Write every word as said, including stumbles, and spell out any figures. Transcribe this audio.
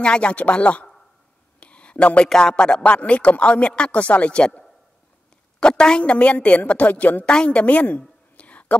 ញ្ញាយ៉ាងច្បាស់លាស់ ដើម្បីការបដិបត្តិនេះកុំឲ្យមានអកុសលចិត្ត ក៏តែងតែមានទៀន បទជនតែងតែមាន។ ក៏